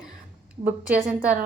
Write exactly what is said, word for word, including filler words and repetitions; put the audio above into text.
Book చేసిన తర్వాత.